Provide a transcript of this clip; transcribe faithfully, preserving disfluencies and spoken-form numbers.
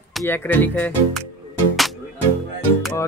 ये एक्रेलिक है। और।